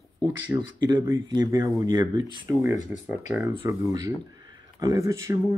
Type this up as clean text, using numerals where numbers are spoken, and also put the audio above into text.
Uczniów, ile by ich nie miało nie być, stół jest wystarczająco duży, ale wytrzymują.